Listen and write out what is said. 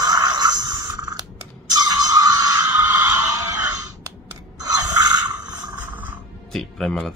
Sì, prima la.